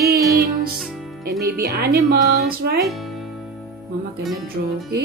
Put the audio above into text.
Things and maybe animals, right? Mama cannot draw, okay?